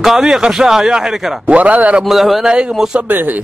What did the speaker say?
Qaadiya qarshe ah ayaa xidhi kara. War adeer, madaxweynaha Muuse Biixi.